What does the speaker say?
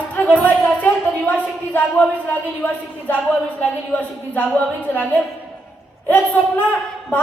राष्ट्र घडवायचं असेल तर युवा शक्ती जागवावीच लागेल, युवा शक्ती जागवावीच लागेल, युवा शक्ती जागवावीच लागेल. एक स्वप्न.